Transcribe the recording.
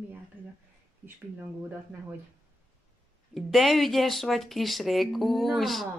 Miért, hogy a kis pillangódat nehogy. De ügyes vagy, kis Rékus! Na!